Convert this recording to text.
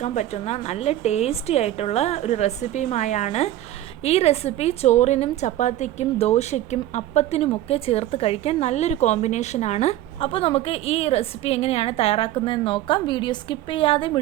പറ്റുന്ന നല്ല ടേസ്റ്റി ആയിട്ടുള്ള ഒരു റെസിപ്പിയുമായാണ്. ഈ റെസിപ്പി ചോറിനും ചപ്പാത്തിക്കും ദോശയ്ക്കും അപ്പത്തിനുമൊക്കെ ചേർത്ത് കഴിക്കാൻ നല്ലൊരു കോമ്പിനേഷനാണ്. അപ്പോൾ നമുക്ക് ഈ റെസിപ്പി എങ്ങനെയാണ് തയ്യാറാക്കുന്നതെന്ന് നോക്കാം. വീഡിയോ സ്കിപ്പ് ചെയ്യാതെ.